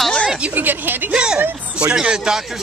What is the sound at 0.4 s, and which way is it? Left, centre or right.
Speech, right.